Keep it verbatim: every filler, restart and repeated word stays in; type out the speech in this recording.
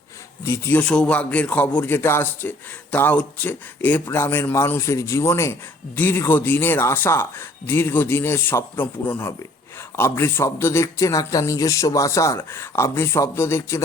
দ্বিতীয় সৌভাগ্যের খবর যেটা আসছে তা হচ্ছে এফ নামের মানুষের জীবনে দীর্ঘদিনের আশা, দীর্ঘদিনের স্বপ্ন পূরণ হবে। আপনি শব্দ দেখছেন একটা নিজস্ব বাসার, আপনি শব্দ দেখছেন।